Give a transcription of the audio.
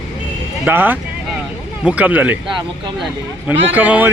10 मुक्काम झाले. 10 मुक्काम झाले. म्हणजे मुक्कामामध्ये.